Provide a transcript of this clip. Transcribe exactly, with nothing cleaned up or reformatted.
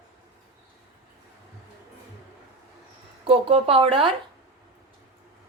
Cocoa powder.